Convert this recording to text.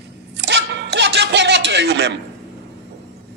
Kote pwomotè yo menm?